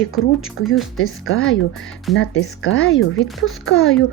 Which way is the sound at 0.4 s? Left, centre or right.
Left.